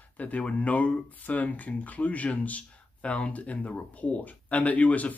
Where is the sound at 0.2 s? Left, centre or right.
Left.